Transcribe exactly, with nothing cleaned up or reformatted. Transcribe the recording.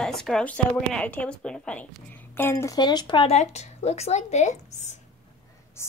It's gross, so we're gonna add a tablespoon of honey. And the finished product looks like this.